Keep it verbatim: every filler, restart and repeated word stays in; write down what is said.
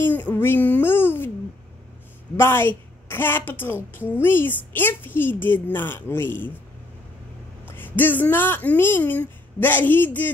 Removed by Capitol Police if he did not leave does not mean that he did.